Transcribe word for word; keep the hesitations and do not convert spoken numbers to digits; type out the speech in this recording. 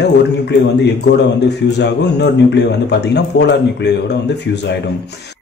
ஒரு நியூக்ளியோ வந்து எக்கோட வந்து ஃபியூஸ் ஆகும், இன்னொரு நியூக்ளியோ வந்து பார்த்தீங்கன்னா போலார் நியூக்ளியோட வந்து ஃபியூஸ் ஆகிடும்.